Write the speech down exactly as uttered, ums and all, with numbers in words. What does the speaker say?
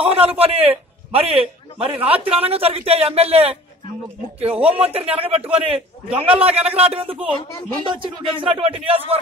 నలుపని మరి మరి రాత్రి అనగా జరిగితే ఎమ్మెల్యే ముఖ్య హోంమంత్రిని వెనకబెట్టుకొని దొంగల్లాగా వెనకరాటం ఎందుకు? ముందొచ్చి నువ్వు గెలిచినటువంటి నియోజకవర్గ.